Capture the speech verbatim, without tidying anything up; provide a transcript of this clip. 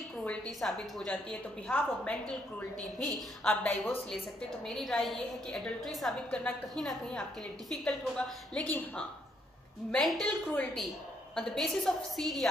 Cruelty साबित हो जाती है तो behalf of mental cruelty भी आप डाइवोर्स ले सकते हैं। तो मेरी राय ये है कि एडल्ट्री साबित करना कहीं ना कहीं आपके लिए डिफिकल्ट होगा, लेकिन हाँ, mental cruelty on the basis of C D R.